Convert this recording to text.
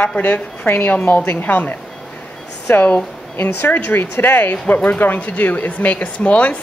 Operative cranial molding helmet. So in surgery today, what we're going to do is make a small